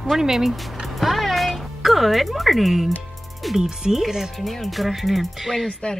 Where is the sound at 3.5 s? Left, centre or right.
Centre.